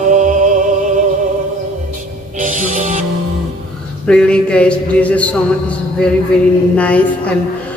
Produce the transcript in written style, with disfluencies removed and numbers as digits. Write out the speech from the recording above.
Really guys, this song is very very nice and